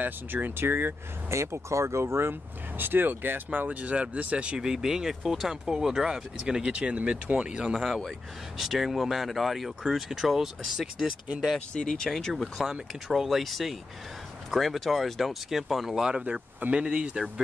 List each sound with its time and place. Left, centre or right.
0.0 s speech: right
1.3 s speech: right
2.8 s speech: right; by 7.8 s centre
8.5 s speech: centre
11.7 s speech: centre
12.4 s speech: centre
16.3 s speech: right